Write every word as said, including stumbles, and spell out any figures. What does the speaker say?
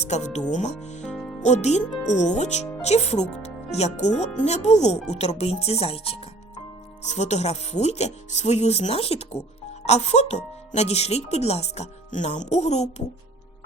Вдома один овоч чи фрукт, якого не було у торбинці зайчика. Сфотографуйте свою знахідку, а фото надішліть, будь ласка, нам у групу.